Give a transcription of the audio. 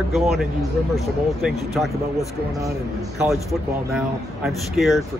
Going and you remember some old things. You talk about what's going on in college football now. I'm scared for